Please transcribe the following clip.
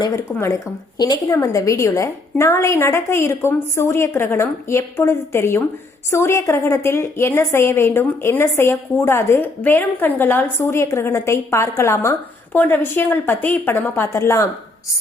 அனைவருக்கும் வணக்கம். இன்னைக்கு நம்ம இந்த வீடியோல நாளை நடக்க இருக்கும் சூரிய கிரகணம் எப்பொழுது தெரியும், சூரிய கிரகணத்தில் என்ன செய்ய வேண்டும், என்ன செய்யக்கூடாது, வெறும் கண்களால் சூரிய கிரகணத்தை பார்க்கலாமா போன்ற விஷயங்கள் பத்தி இப்ப நம்ம பார்த்திடலாம்.